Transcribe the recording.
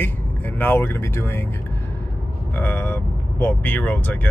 And now we're going to be doing, well, B roads, I guess.